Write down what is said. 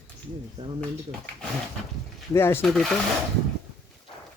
Hindi, tama mo yung likod. Hindi, ayos na dito.